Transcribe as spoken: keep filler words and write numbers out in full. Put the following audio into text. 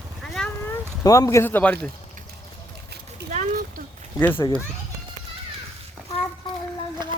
তোমার গেছে তো বাড়িতে? গেছে গেছে।